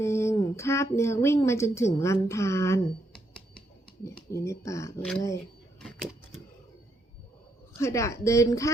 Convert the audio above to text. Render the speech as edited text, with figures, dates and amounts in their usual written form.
งคาบเนื้อวิ่งมาจนถึงลำธาร เนี่ยอยู่ในปากเลย ขณะเดินข้